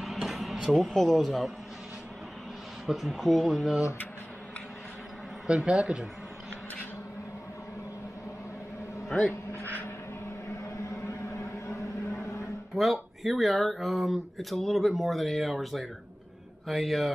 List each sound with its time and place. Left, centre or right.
0.0 s a sound: centre
0.6 s speech: centre
2.9 s speech: centre
5.6 s speech: centre
11.1 s a sound: left
12.7 s speech: centre